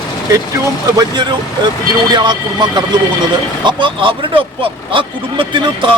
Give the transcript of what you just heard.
ഏറ്റവും വലിയൊരു ഇതിലൂടെയാണ് ആ കുടുംബം കടന്നു പോകുന്നത്. അപ്പോൾ അവരുടെ ഒപ്പം ആ കുടുംബത്തിന്.